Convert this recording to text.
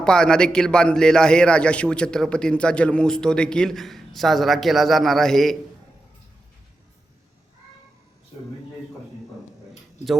पाळणा देखील बांधलेला आहे. राजा शिवछत्रपतींचा जन्मोत्सव देखील साजरा केला जाणार आहे. 44 वर्षाची परंपरा आहे. जवळ.